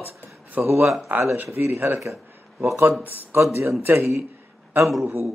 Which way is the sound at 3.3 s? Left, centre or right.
Right.